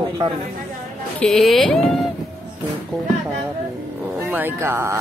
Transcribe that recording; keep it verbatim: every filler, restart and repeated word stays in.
Carne. ¿Qué? Cinco carne. Oh my God.